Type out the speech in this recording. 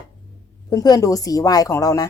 เพื่อนๆดูสีไวน์ของเรานะ